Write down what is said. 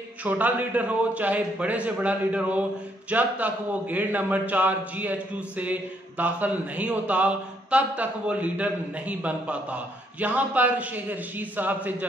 छोटा लीडर हो चाहे बड़े से बड़ा लीडर हो, जब तक वो gate number 4 GHQ से दाखिल नहीं होता तब तक वो लीडर नहीं बन पाता। यहाँ पर शेख रशीद साहब से जब